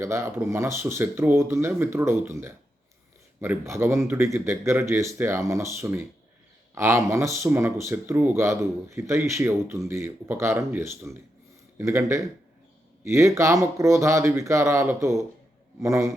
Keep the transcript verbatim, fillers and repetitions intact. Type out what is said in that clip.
కదా, అప్పుడు మనస్సు శత్రువు అవుతుందా, మిత్రుడు అవుతుందా? మరి భగవంతుడికి దగ్గర చేస్తే ఆ మనస్సుని, ఆ మనస్సు మనకు శత్రువు కాదు, హితైషి అవుతుంది, ఉపకారం చేస్తుంది. ఎందుకంటే ఏ కామక్రోధాది వికారాలతో మనం.